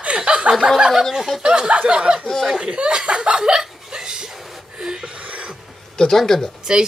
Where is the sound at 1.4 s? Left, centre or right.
Right.